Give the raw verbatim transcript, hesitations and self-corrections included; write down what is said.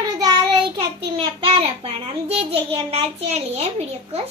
जा रही कहती मैं प्यारा प्रणाम, जय जगन्नाथ। चलिए वीडियो को।